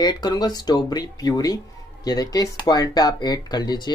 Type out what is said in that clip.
Add करूंगा strawberry puree. ये देखिए इस पॉइंट पे आप ऐड कर लीजिए।